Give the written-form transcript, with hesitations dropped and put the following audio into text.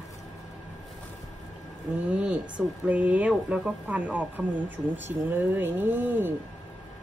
นี่สุกแล้วแล้วก็ควันออกขมุงฉุงฉิงเลยนี่